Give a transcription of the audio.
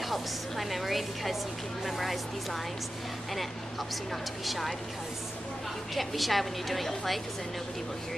It helps my memory because you can memorize these lines, and it helps you not to be shy because you can't be shy when you're doing a play because then nobody will hear.